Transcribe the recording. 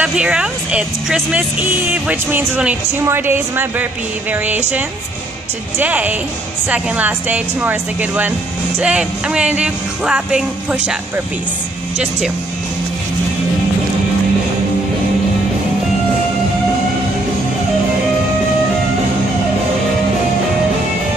Up, heroes? It's Christmas Eve, which means there's only 2 more days of my burpee variations. Today, second last day, tomorrow's the good one. Today, I'm going to do clapping push-up burpees. Just 2.